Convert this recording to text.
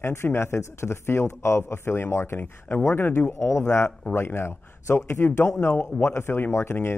Entry methods to the field of affiliate marketing. And we're going to do all of that right now. So if you don't know what affiliate marketing